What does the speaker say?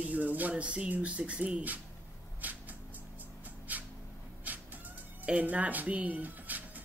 You and want to see you succeed and not be.